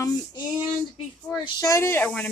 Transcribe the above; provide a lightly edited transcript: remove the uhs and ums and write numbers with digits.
And before I shut it, I want to